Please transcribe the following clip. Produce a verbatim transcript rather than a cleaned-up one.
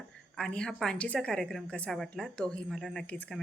आणि हा पांचीचा कार्यक्रम कसा वाटला तोही मला नक्कीच कमेंट.